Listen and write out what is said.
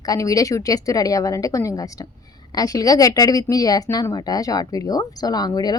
కానీ video shoot చేస్తూ ready అవ్వాలంటే కొంచెం కష్టం. యాక్చువల్గా get ready with me చేస్తున్నాను అనమాట short video. So long వీడియోలో.